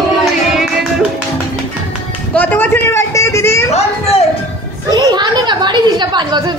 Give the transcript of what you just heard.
কত বছরের বার্থডে দিদি? এই 100 না, বাড়ি দিস না, 5 বছর।